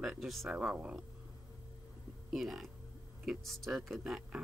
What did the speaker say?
But just so I won't, you know, get stuck in that. I